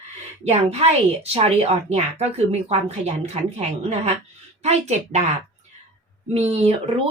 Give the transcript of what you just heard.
อย่างไพ่ Chariot เนี่ยก็คือมีความขยันขันแข็งนะคะไพ่เจ็ดดาบ มีรู้